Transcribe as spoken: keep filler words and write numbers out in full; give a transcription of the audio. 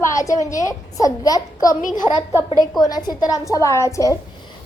बाळाचे म्हणजे सगळ्यात कमी घरात कपडे कोणाचे तर आमच्या बाळाचे आहेत.